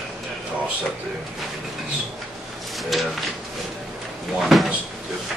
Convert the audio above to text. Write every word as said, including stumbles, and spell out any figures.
to offset the inconvenience. And one asked if